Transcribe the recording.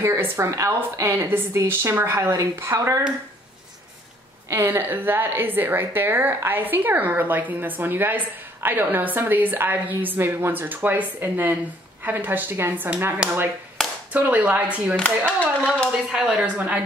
Here is from e.l.f. and this is the Shimmer Highlighting Powder. And that is it right there. I think I remember liking this one, you guys. I don't know. Some of these I've used maybe once or twice and then haven't touched again, so I'm not gonna like totally lie to you and say, oh, I love all these highlighters when I